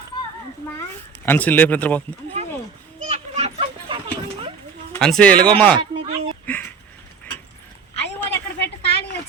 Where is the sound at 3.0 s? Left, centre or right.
Right.